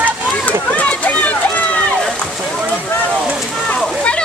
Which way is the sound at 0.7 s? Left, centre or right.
Left.